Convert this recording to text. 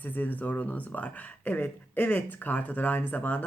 Sizin zorunuz var. Evet, evet kartıdır aynı zamanda.